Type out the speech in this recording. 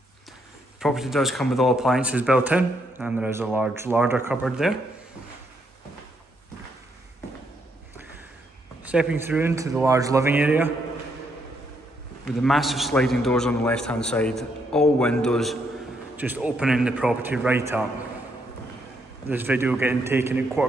The property does come with all appliances built in, and there is a large larder cupboard there. Stepping through into the large living area with the massive sliding doors on the left hand side, all windows just opening the property right up. This video getting taken at